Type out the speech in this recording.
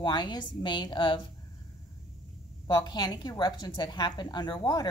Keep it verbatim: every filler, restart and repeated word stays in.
Hawaii is made of volcanic eruptions that happen underwater.